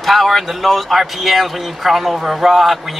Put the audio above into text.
Power and the low RPMs when you crawl over a rock, when